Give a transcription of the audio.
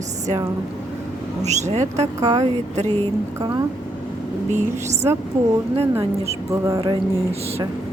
Уже така вітринка більш заповнена, ніж була раніше.